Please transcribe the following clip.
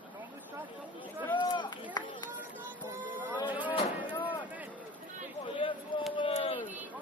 Don't lose track, don't lose track.